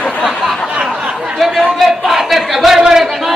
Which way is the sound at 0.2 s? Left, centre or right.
Centre.